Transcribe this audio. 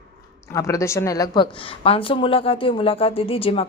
આ પ્રદર્શનને લગભગ 500 મુલાકાતીઓએ મુલાકાત લીધી, જેમાં.